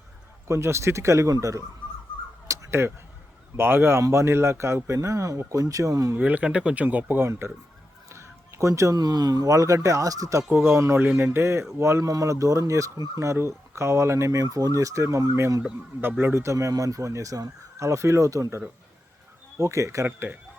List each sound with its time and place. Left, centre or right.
0.4 s speech: right
2.5 s a sound: right
3.6 s speech: right
6.1 s speech: centre
7.3 s speech: right
10.5 s speech: right
14.4 s speech: right
16.0 s speech: right
19.5 s speech: right
20.1 s speech: right